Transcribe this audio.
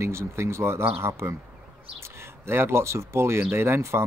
And things like that happen. They had lots of bullion. They then found